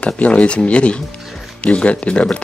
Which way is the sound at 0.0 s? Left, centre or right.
Left.